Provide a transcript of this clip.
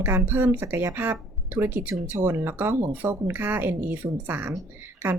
การเพิ่มศักยภาพธุรกิจชุมชน แล้วก็ห่วงโซ่คุณค่า NE03 การ